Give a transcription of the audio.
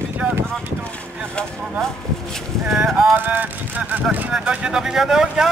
Wiedziałem, co robi druga, pierwsza strona, ale widzę, że za chwilę dojdzie do wymiany ognia.